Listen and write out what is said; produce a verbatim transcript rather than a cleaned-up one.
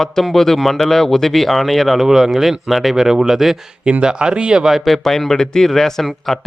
பத்தொன்பது மண்டல உதவி ஆணையர் அலுவலகங்களில் நடைபெற உள்ளது. இந்த அரிய வாய்ப்பை பயன்படுத்தி ரேஷன் அட்டை.